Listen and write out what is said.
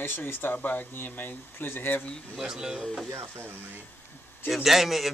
Make sure you stop by again, man. Pleasure having you. Much love. Y'all fam, man. If Damon.